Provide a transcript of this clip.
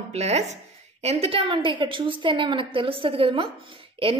Plus nth term అంటే ఇక్కడ చూస్తేనే మనకు తెలుస్తుంది కదమ్మా, ఎన్.